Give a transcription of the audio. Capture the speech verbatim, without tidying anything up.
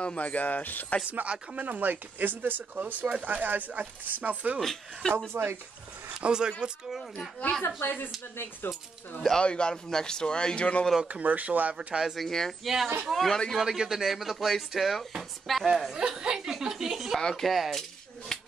Oh my gosh. I smell. I come in. I'm like, isn't this a clothes store? I, I, I, I smell food. I was like, I was like, what's going on here? Pizza place is the next door. So. Oh, you got it from next door. Are you doing a little commercial advertising here? Yeah, of course. You wanna you wanna give the name of the place too? Okay. Okay.